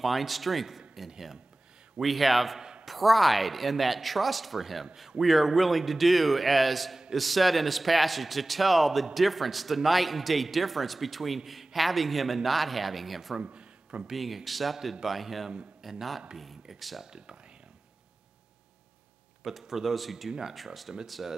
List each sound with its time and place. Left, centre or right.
0.0 s a man's voice: centre
13.4 s a sound: right
14.1 s a man's voice: centre
17.0 s speech: centre
19.4 s a man's voice: centre